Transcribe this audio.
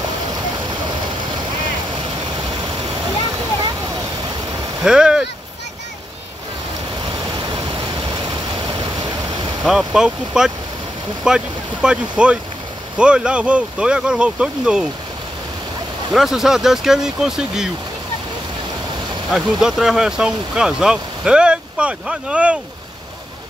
Ei! Rapaz, o compadre foi lá, voltou e agora voltou de novo. Graças a Deus que ele conseguiu. Ajudou a atravessar um casal. Ei, compadre, vai não!